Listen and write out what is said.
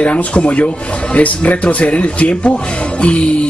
Veteranos como yo, es retroceder en el tiempo y